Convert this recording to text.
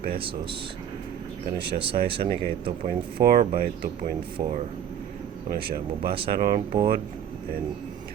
Pesos. Kani siya size ani kay 2.4 by 2.4. Ano siya mobasa ron pod and.